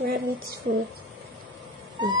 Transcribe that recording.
Rabbit's foot.